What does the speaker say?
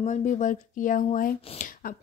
भी वर्क किया हुआ है।